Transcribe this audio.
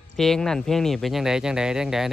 เพลงนั้นเพลงนี้เป็นจั่งใดจั่งใดจั่งใด